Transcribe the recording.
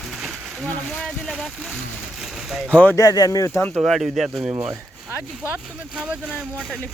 तुम्हाला मोळ्या दिल्या बास ना? हो, द्या द्या, मी थांबतो गाडी, द्या तुम्ही मोळे. अजिबात तुम्ही थांबायचं नाही मोठ्या.